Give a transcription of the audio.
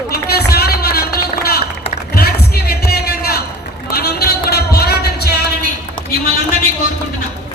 ఒక్కసారి మనందరూ కూడా డ్రగ్స్ కి వ్యతిరేకంగా మనందరం కూడా పోరాటం చేయాలని మిమ్మల్ని అందరినీ కోరుకుంటున్నాం.